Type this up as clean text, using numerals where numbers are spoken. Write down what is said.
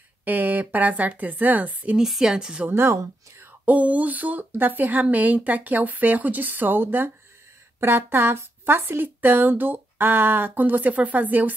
Para as artesãs, iniciantes ou não, o uso da ferramenta que é o ferro de solda, para estar facilitando quando você for fazer o